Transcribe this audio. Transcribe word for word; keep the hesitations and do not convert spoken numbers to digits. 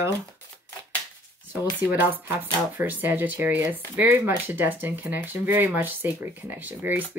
So we'll see what else pops out for Sagittarius. Very much a destined connection, very much sacred connection, very spiritual.